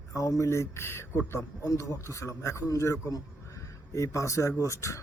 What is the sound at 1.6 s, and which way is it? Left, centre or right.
Speech, left.